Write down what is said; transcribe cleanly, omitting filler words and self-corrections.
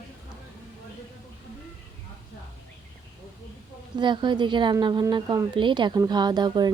দেখো এদিকে রান্না বান্না কমপ্লিট, এখন খাওয়া দাওয়া করে।